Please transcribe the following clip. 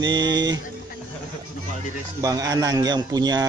Ini Bang Anang yang punya